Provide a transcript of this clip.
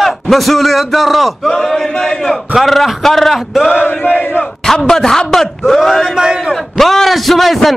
Mas-uuliyad darro. Qarax qarax. Xabad xabad. Boorash sumaysan.